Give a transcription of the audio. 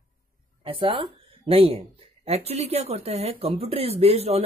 ऐसा नहीं है। एक्चुअली क्या करता है, computer is based on.